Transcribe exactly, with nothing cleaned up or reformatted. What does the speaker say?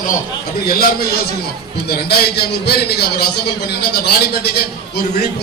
அப்படின்னு எல்லாருமே யோசிக்கணும். இப்ப இந்த ரெண்டாயிரத்தி ஐநூறு பேர் இன்னைக்கு அவர் அசம்பிள் பண்ணீங்கன்னா, அந்த ராணிப்பேட்டைக்கு ஒரு விழிப்புணர்வு.